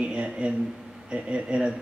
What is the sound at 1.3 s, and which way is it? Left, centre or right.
Speech, right.